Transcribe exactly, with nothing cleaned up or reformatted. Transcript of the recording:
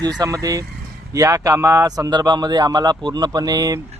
दिवसामध्ये या कामासंदर्भामध्ये आम्हाला पूर्णपणे.